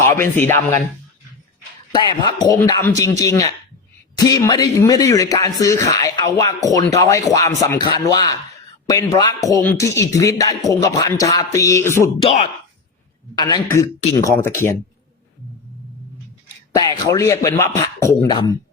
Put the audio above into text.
เป็นสีดำกัน แต่พระคงดำจริง ๆอ่ะ ที่ไม่ได้อยู่ในการซื้อขายเอาว่าคนเขาให้ความสำคัญว่า เป็นพระคงที่อิทธิฤทธิ์ด้านคงกระพันชาตรีสุดยอด อันนั้นคือกิ่งคลองตะเคียน แต่เขาเรียกเป็นว่าพระคงดำ